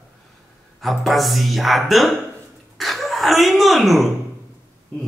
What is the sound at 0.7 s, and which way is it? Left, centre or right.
A man's voice, centre.